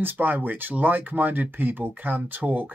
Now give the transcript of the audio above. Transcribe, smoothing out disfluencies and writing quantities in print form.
By which like-minded people can talk.